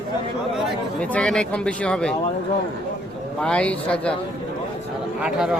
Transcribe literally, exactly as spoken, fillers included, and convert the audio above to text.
বেচাকেনা কম বেশি হবে। বাইশ হাজার আর আঠারো।